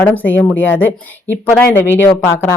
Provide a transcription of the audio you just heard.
செய்ய முடியாது. இப்போதான் இந்த வீடியோவை பார்க்குற.